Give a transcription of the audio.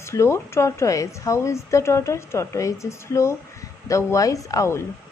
Slow tortoise. How is the tortoise? Tortoise is slow. The wise owl.